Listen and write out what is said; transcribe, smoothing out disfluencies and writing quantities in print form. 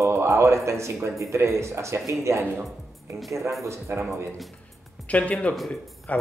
Ahora está en 53, hacia fin de año, ¿en qué rango se estará moviendo? Yo entiendo que,